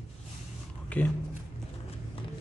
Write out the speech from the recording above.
Okay.